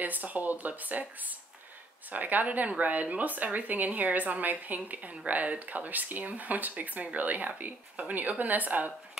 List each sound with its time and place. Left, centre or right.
0.0 s a woman's voice: right
2.1 s a woman's voice: right